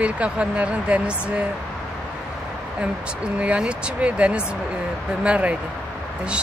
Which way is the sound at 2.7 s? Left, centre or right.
Centre.